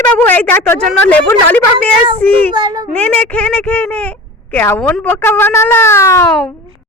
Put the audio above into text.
বাবু, এই দেখ তোর জন্য লেবুর ললিপপ নিয়ে এসেছি, নে নে, খেয়ে নে, খেয়ে নে। কেমন বোকা বানালাম।